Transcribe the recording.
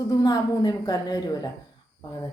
സുധു 3:45 വരുമല്ലോ. അപ്പോൾ.